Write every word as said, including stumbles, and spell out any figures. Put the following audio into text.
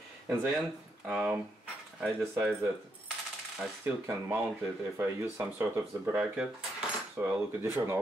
In the end, um, I decided that I still can mount it if I use some sort of the bracket. So I look at different